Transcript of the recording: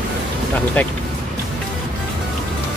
Tahu tek.